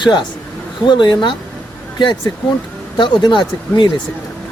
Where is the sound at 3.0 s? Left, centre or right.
Left.